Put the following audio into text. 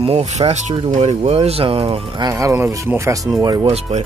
More faster than what it was. I don't know if it's more faster than what it was, but.